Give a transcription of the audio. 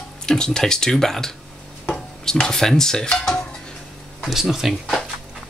It doesn't taste too bad. It's not offensive. There's nothing.